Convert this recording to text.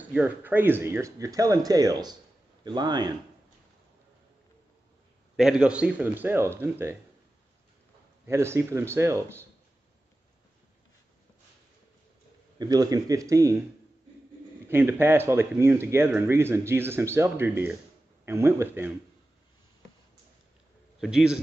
You're crazy. You're telling tales. You're lying. They had to go see for themselves, didn't they? They had to see for themselves. If you look in 15, it came to pass while they communed together and reasoned, Jesus himself drew near and went with them. So Jesus